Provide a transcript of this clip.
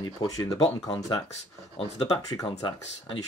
You push in the bottom contacts onto the battery contacts and you